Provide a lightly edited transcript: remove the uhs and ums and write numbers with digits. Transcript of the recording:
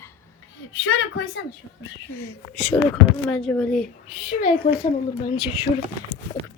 Şöyle koysana şuraya. Şöyle koyalım, bence böyle iyi. Şuraya koysan olur bence. Şuraya. Bak.